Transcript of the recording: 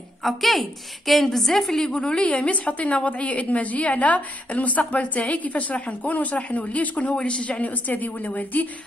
OK، كاين بزاف اللي يقولوا لي يا ميس حطي لنا وضعية ادماجيه على المستقبل تاعي، كيفاش راح نكون، واش راح نولي، شكون هو اللي شجعني، أستاذي ولا والدي.